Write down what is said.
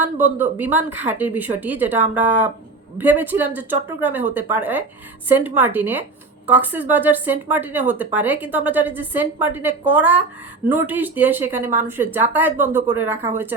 বিমান ঘাটের বিষয়টি, যেটা আমরা ভেবেছিলাম যে চট্টগ্রামে হতে পারে, সেন্ট মার্টিনে, কক্সবাজার সেন্ট মার্টিনে হতে পারে, কিন্তু আমরা জানি যে সেন্ট মার্টিনে কড়া নোটিশ দিয়ে সেখানে মানুষের যাতায়াত বন্ধ করে রাখা হয়েছে।